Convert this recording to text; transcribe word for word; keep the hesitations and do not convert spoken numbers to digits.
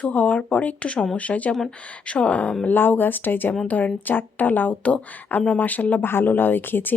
হওয়ার পরে একটু সমস্যা হয়। যেমন লাউ গাছটাই যেমন ধরেন চারটা লাউ তো আমরা মাশাআল্লাহ ভালো লাউই খেয়েছি।